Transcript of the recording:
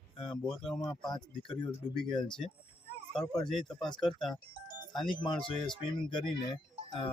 બોતળમાં પાંચ દીકરીઓ ડૂબી ગયેલ છે. સ્થળ પર જઈ તપાસ કરતાં સ્થાનિક માણસોએ સ્વિમિંગ કરીને.